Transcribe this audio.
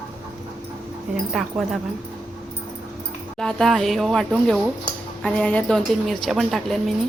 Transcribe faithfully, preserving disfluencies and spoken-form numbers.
याच्यात टाकू आता आपण. आता हे वाटून घेऊ आणि याच्यात दोन तीन मिरच्या पण टाकल्या मी.